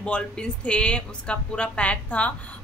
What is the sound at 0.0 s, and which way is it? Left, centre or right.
Speech, centre.